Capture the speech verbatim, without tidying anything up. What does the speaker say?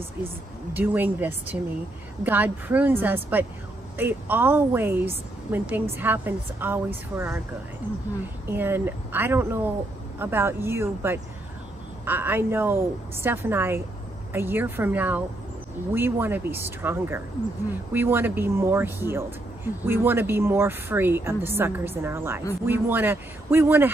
Is doing this to me. God prunes mm-hmm. us, but it always, when things happen, it's always for our good. Mm-hmm. And I don't know about you, but I know Steph and I, a year from now, we want to be stronger. Mm-hmm. We want to be more healed. Mm-hmm. We want to be more free of mm-hmm. the suckers in our life. Mm-hmm. We want to, we want to